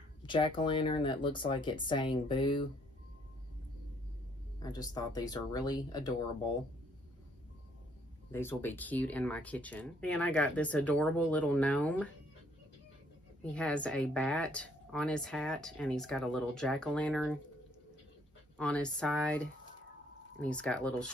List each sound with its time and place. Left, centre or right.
0.2 s speech: centre
4.6 s speech: centre
8.3 s speech: centre
13.4 s speech: centre
18.6 s speech: centre